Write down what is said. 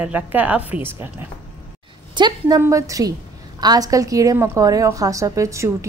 रखकर आप फ्रीज़ कर दें। टिप नंबर 3, आजकल कीड़े मकोड़े और ख़ासतौर पे चींटी।